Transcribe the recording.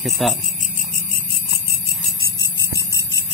Kita.